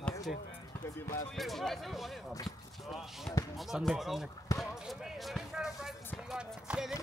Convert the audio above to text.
Last day. Sunday, Sunday.